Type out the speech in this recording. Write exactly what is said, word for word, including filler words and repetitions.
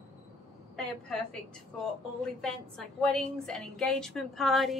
They are perfect for all events like weddings and engagement parties.